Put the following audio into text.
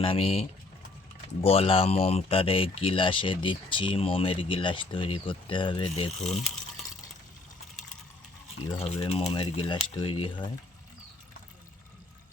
আমি গলা মোমটারে গিলাসে দিচ্ছি, মোমের গিলাস তৈরি করতে হবে। দেখুন কিভাবে মোমের গিলাস তৈরি হয়।